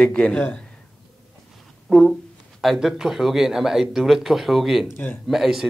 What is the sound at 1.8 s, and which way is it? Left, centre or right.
Speech, centre.